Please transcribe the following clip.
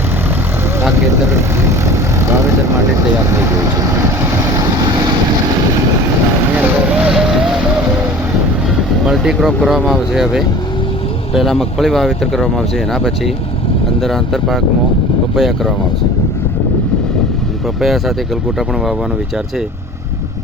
આ ખેતર વાવેતર માટે તૈયાર થઈ ગયું છે. આની અંદર મલ્ટીક્રોપ કરવામાં આવશે. હવે પહેલાં મગફળી વાવેતર કરવામાં આવશે, એના પછી અંદર આંતરપાકમાં પપૈયા કરવામાં આવશે. પપૈયા સાથે ગલગોટા પણ વાવવાનો વિચાર છે.